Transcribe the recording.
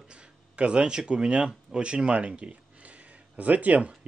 Казанчик у меня очень маленький. Затем